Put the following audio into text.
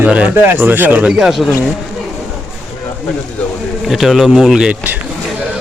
মাজারে প্রবেশ করবেন। এটা হলো মূল গেট।